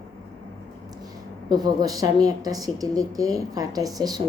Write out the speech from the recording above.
রূপ গোস্বামী একটা চিঠি লিখে পাঠাইছে।